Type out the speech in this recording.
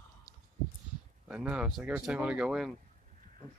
I know, it's like every time I want to go in.